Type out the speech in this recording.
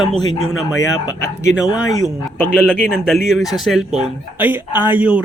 Tamuhin yung namayapa at ginawa yung paglalagay ng daliri sa cellphone ay ayaw.